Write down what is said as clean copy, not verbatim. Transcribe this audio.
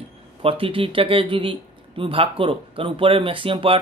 433টাকে যদি তুমি ভাগ করো, কারণ উপরের ম্যাক্সিমাম পাওয়ার।